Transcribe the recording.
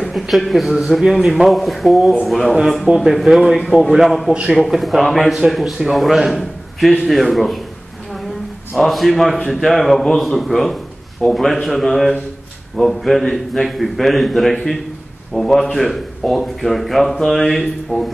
Като четка за зъби, ами малко по-дебела и по-голяма, по-широка, така май светло синя. Добре, чистия Господ. Аз имах, че тя е във въздуха, облечена е в бели, някакви бели дрехи, обаче от краката й, от